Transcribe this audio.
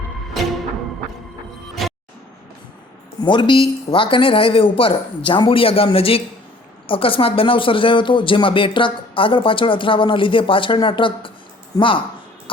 Morbi Wankaner highway ઉપર જાંબુડિયા ગામ નજીક અકસ્માત બનાવ સર્જાયો હતો, જેમાં બે ટ્રક આગળ પાછળ અથડાવાના લીધે પાછળના ટ્રકમાં.